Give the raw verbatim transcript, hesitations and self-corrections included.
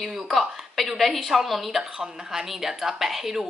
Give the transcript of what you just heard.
รีวิวก็ไปดูได้ที่ช่อง noni dot com นะคะ นี่เดี๋ยวจะแปะให้ดู